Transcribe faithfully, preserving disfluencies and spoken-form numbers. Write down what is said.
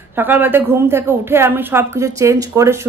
সকালবেলাতে ঘুম থেকে উঠে আমি সব কিছু চেঞ্জ করে।